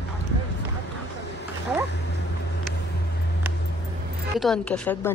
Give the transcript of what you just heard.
ಇದು ಒಂದು ಕೆಫೆಗೆ.